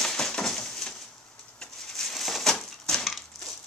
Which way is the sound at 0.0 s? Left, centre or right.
Centre.